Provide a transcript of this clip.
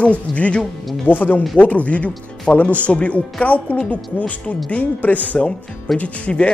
Vou fazer um outro vídeo falando sobre o cálculo do custo de impressão, para a gente tiver.